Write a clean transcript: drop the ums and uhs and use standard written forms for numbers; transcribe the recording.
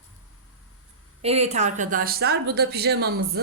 Evet arkadaşlar, bu da pijamamızın.